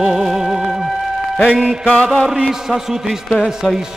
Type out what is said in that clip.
En cada risa su tristeza y